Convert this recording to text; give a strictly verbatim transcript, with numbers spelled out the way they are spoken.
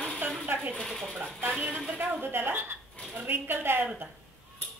ताणून टाकायचा तो कपडा. ताणल्यानंतर काय होतं, त्याला रिंकल तयार होता.